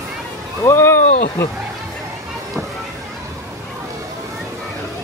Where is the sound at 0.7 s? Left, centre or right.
Left.